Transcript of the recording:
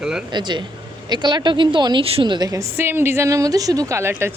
এই যে এই কালারটাও কিন্তু অনেক সুন্দর দেখেন, সেম ডিজাইনের মধ্যে শুধু কালারটা।